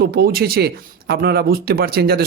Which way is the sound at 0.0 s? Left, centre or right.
Right.